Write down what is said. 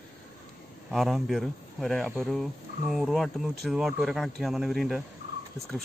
6 ampere വരെ. അപ്പോൾ ഒരു 100 what 120 what വരെ കണക്ട് ചെയ്യാമെന്നാണ് ഇവരിതിന്റെ ഡിസ്ക്രിപ്ഷൻ.